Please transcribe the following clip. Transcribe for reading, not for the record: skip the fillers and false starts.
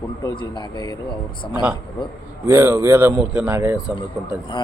ಕುಂಟೋಜಿ ನಾಗಯ್ಯರು ಅವ್ರ ಸಂಬಂಧಿಕರು. ವೇದಮೂರ್ತಿ ನಾಗಯ್ಯ ಸ್ವಾಮಿ ಕುಂಟೋಜಿ.